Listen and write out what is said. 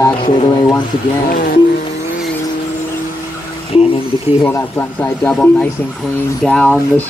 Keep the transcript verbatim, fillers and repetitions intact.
Back straight away once again. And into the keyhole, that front side double, nice and clean down the